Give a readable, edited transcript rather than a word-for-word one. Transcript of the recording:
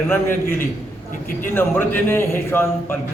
प्रेरणा मिळत गेली की किती नम्रतेने हे श्वान पालखी.